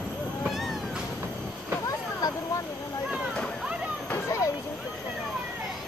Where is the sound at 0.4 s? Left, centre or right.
Centre.